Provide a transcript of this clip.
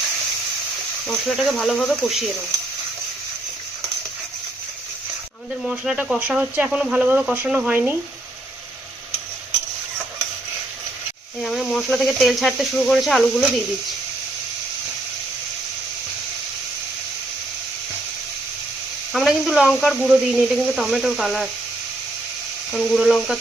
মশলাটাকে ভালোভাবে কষিয়ে নেব। আমাদের মশলাটা কষা হচ্ছে, এখনও ভালোভাবে কষানো হয়নি। এই আমাদের মশলা থেকে তেল ছাড়তে শুরু করেছে, আলুগুলো দিয়ে দিচ্ছি। আমরা কিন্তু লঙ্কার গুঁড়ো দিইনি, এটা কিন্তু টমেটোর কালার, কারণ গুঁড়ো লঙ্কা।